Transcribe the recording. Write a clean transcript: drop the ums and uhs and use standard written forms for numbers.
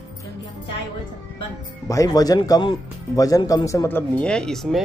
क्योंकि हम चाय वो सब बंद। भाई वजन कम से मतलब नहीं है इसमें।